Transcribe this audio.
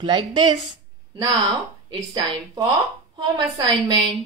Like this. Now it's time for home assignment.